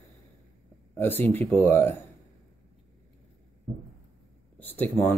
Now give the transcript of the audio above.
I've seen people stick them on